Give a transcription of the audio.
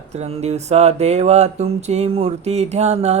रात्रंदिवसा देवा तुमची मूर्ती ध्यानात.